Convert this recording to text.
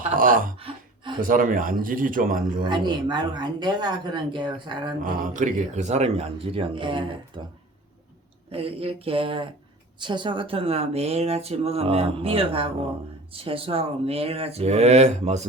아, 그 사람이 안질이 좀 안 좋은 것 아니 말고 안 돼가 그런 게 사람들이. 아, 그러게 그 사람이 안질이 안 좋은 것 같다. 이렇게 채소 같은 거 매일같이 먹으면 미역하고 채소하고 매일같이 먹으면 예, 맞습니다.